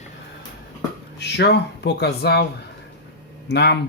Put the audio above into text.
Що показав нам